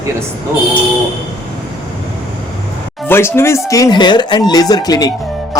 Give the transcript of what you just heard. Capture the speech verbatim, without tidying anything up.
Vaishnavi Skin Hair and Laser Clinic.